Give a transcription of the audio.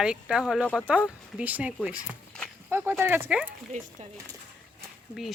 তারিখটা হলো কত, 20 না 21? ওই কয় তারিখ আজকে? 20 তারিখ। 20।